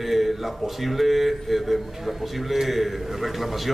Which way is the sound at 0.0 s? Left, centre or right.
Centre.